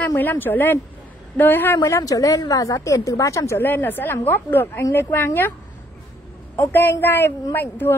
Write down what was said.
25 trở lên. Đời 25 trở lên và giá tiền từ 300 trở lên là sẽ làm góp được anh Lê Quang nhé. Ok anh Giai Mạnh Thường.